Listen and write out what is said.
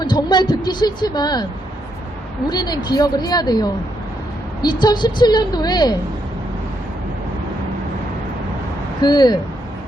정말 듣기 싫지만 우리는 기억을 해야 돼요. 2017년도에 그